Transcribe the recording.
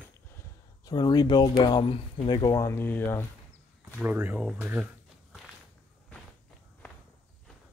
So we're going to rebuild them, and they go on the rotary hoe over here.